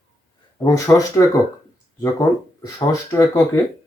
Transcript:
এবং ষষ্ঠ একক, যখন ষষ্ঠ এককে